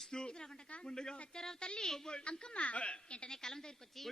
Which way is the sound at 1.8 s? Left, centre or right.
Centre.